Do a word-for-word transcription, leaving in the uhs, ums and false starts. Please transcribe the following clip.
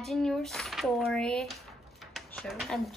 Imagine your story. Show. I'm